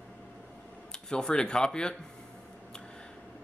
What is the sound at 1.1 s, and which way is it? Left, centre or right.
Speech, centre.